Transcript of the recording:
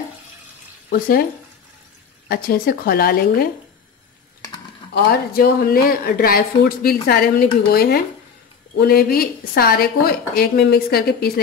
उसे अच्छे से खौला लेंगे। और जो हमने ड्राई फ्रूट्स भी सारे हमने भिगोए हैं उन्हें भी सारे को एक में मिक्स करके पीस।